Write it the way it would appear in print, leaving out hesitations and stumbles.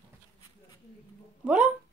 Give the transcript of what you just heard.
Voilà.